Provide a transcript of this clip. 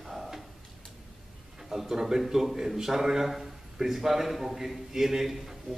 Al doctor Alberto Luzárraga, principalmente porque tiene